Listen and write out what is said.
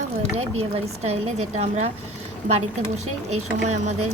হয়ে যায় বিয়েবাড়ির স্টাইলে, যেটা আমরা বাড়িতে বসে এই সময় আমাদের।